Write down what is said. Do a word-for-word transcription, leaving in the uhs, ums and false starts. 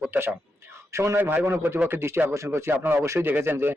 প্রত্যাশা। সমন্বয়ক ভাই বোন কর্তৃপক্ষের দৃষ্টি আকর্ষণ করছি, আপনারা অবশ্যই দেখেছেন যে।